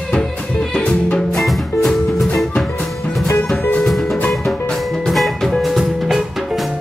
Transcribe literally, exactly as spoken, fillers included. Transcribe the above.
(no speech)